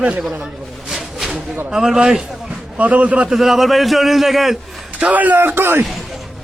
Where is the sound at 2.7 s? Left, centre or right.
Right.